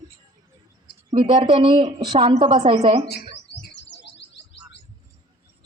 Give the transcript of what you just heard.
विद्यार्थ्यांनी शांत बसायचं आहे.